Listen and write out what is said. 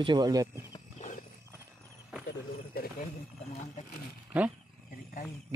Coba lihat. Kita dulu cari kain, kita mengangkat ini. Hah? Cari kain.